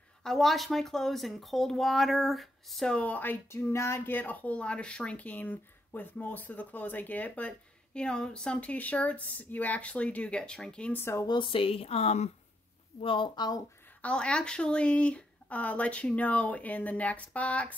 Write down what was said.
I wash my clothes in cold water, so I do not get a whole lot of shrinking with most of the clothes I get, but you know, some t-shirts you actually do get shrinking, so we'll see. Well, I'll actually let you know in the next box.